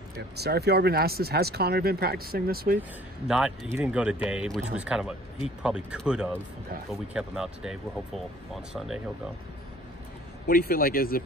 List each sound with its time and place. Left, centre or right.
0.4 s speech: right
3.3 s speech: centre
8.7 s speech: centre
10.4 s speech: left